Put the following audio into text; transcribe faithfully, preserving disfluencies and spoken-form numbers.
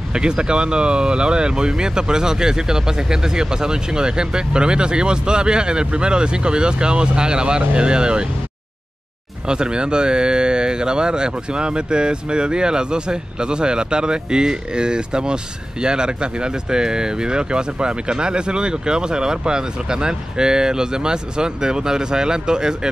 Aquí está acabando la hora del movimiento, pero eso no quiere decir que no pase gente, sigue pasando un chingo de gente. Pero mientras seguimos todavía en el primero de cinco videos que vamos a grabar el día de hoy. Vamos terminando de grabar, aproximadamente es mediodía, las doce, las doce de la tarde. Y eh, estamos ya en la recta final de este video que va a ser para mi canal. Es el único que vamos a grabar para nuestro canal. Eh, los demás son, de una vez les adelanto, es el